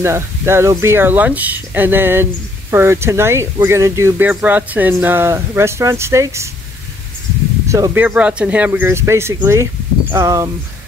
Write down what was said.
That'll be our lunch. And then for tonight, we're going to do beer brats and restaurant steaks. So beer brats and hamburgers, basically.